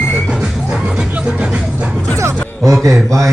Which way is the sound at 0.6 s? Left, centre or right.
Centre.